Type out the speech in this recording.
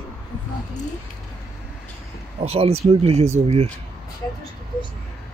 Auch alles Mögliche so hier.